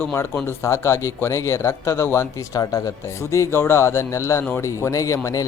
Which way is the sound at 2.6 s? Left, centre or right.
Left.